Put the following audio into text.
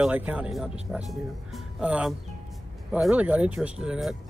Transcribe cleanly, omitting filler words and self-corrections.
LA County, not just Pasadena. But I really got interested in it.